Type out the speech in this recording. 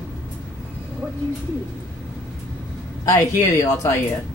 What do you see? I hear the Altair.